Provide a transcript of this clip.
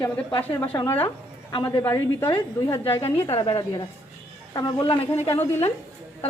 আমাদের পাশের বাসা ওনারা আমাদের বাড়ির ভিতরে 2 হাত জায়গা নিয়ে তারা বেড়া দিয়ে রাখছে। আমরা বললাম এখানে কেন দিলেন? তারা